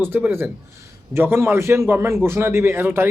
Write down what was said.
বুঝতে পেরেছেন? যখন মালয়েশিয়ান গভর্নমেন্ট ঘোষণা দিবে এত তারিখ।